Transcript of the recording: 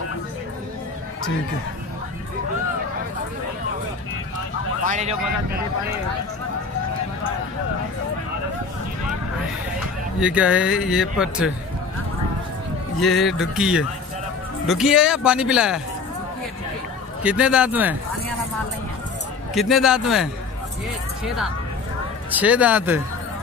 ठीक है। ये क्या है? ये पट, ये ढुक्की है। ढुक्की है या पानी पिलाया है? कितने दांत में? कितने दांत में? ये 6 दांत। 6 दांत।